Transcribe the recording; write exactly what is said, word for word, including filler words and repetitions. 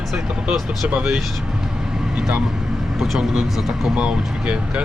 To po prostu trzeba wyjść i tam pociągnąć za taką małą dźwigienkę.